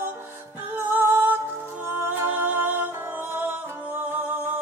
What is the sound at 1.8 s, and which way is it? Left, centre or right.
Music, right.